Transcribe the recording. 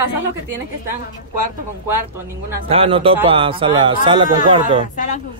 Eso es lo que tiene que estar cuarto con cuarto, ninguna sala. Ah, no topa sala, sala con cuarto. Sala con